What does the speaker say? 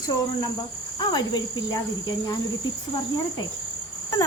ചോറുണ്ണുമ്പോൾ ആ വഴുവഴുപ്പില്ലാതിരിക്കാൻ ഞാനൊരു ടിപ്സ് പറഞ്ഞു തരട്ടെ.